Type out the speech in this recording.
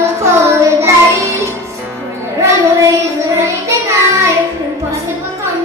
Colored lights, runaways, running the night, impossible.